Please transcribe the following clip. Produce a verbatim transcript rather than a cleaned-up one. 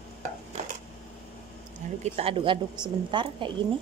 Lalu kita aduk-aduk sebentar kayak gini.